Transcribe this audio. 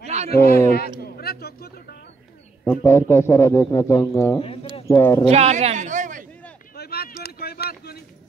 और अंपायर का इशारा देखना चाहूंगा। 4 रन। 4 रन। कोई बात नहीं, कोई बात नहीं।